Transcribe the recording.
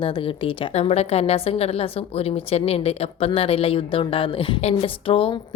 അത് കിട്ടിയിട്ട. നമ്മുടെ കന്നാസും കടലാസും ഒരുമിച്ച് തന്നെ ഉണ്ട്. എപ്പെന്നറിയില്ല യുദ്ധം ഉണ്ടാകുന്നത്. എന്റെ സ്ട്രോങ്.